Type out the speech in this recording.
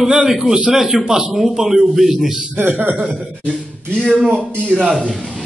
Veliku sreću pa smo upali u biznis. Pijemo i radimo.